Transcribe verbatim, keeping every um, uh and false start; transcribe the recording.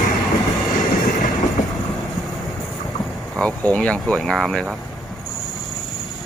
เขาโค้งอย่างสวยงามเลยครับ